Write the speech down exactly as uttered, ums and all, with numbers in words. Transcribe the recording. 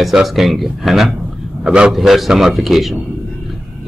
Is asking Hannah about her summer vacation.